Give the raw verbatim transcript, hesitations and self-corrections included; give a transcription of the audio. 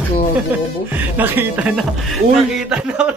Gago, boss. Nakita na. Nakita na.